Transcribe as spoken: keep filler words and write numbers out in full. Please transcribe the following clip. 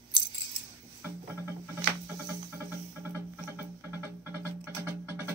(no speech)